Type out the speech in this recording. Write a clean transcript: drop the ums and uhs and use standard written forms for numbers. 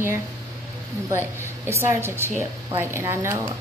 Here, but it started to chip, like, and I know